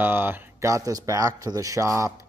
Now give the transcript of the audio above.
Got this back to the shop.